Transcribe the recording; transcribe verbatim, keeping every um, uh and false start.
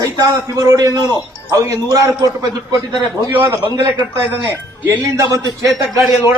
ಸೈತಾನ ತಿಮರೋಡಿ ಅನ್ನೋನು ಅವನಿಗೆ ನೂರಾರು ಕೋಟಿ ರೂಪಾಯಿ ದುಡ್ಡು ಕೊಟ್ಟಿದ್ದಾರೆ, ಭವ್ಯವಾದ ಬಂಗಲೆ ಕಟ್ತಾ ಇದ್ದಾನೆ. ಎಲ್ಲಿಂದ ಬಂತು ಚೇತಕ್ ಗಾಡಿಯಲ್ಲಿ?